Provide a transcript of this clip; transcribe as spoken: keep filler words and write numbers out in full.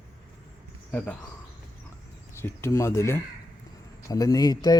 കേട്ടോ. ചുറ്റും മതിൽ, നല്ല നീറ്റായി.